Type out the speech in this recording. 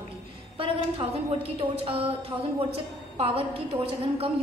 होगी। पर अगर हम 1000 वोट की टॉर्च, 1000 वोट से पावर की टॉर्च अगर हम कम